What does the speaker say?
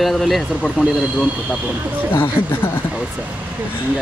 ಅದರಲ್ಲಿ ಹೆಸರು ಪಡ್ಕೊಂಡಿದ್ದಾರೆ ಡ್ರೋನ್ ಪ್ರತಾಪ್ ಅಂತ. ಹೌದು ಸರ್.